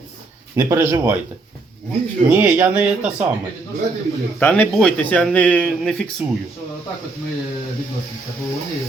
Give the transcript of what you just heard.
Не переживайте. Відео? Ні, я не те саме. Давайте відео. Та не бойтесь, я не фіксую. Що отак от ми відносимося, бо вони.